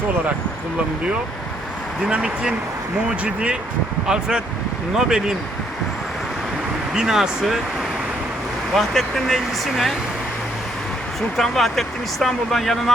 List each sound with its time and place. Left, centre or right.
2.0 s speech: centre
6.9 s speech: centre
8.7 s speech: centre
11.3 s speech: centre